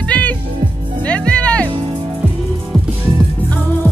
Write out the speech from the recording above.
D. That's it.